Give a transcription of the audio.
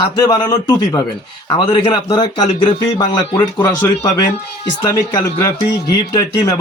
হাতে বানানো টুপি পাবেন। আমাদের এখানে আপনারা ক্যালিগ্রাফি বাংলা কোরেট কোরআন শরীফ পাবেন, Islamic calligraphy, gift item.